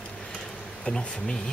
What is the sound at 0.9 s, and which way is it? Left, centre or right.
Speech, left.